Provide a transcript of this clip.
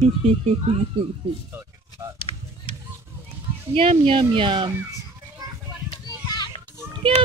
Yum, yum, yum. Yum.